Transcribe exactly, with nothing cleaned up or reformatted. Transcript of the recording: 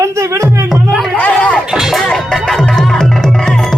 வந்து விடுவேன் மனம்.